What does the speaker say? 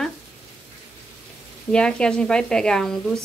E aqui a gente vai pegar um dos